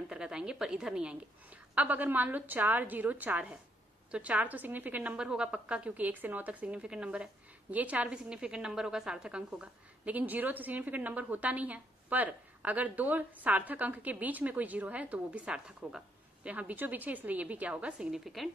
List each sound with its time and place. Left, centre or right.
0.1 s a woman's voice: centre
1.8 s a woman's voice: right
5.1 s a woman's voice: centre
6.8 s a woman's voice: centre
7.7 s a woman's voice: right
8.1 s a woman's voice: centre
10.0 s a woman's voice: right; by 16.0 s centre
16.4 s a woman's voice: right
18.2 s a woman's voice: centre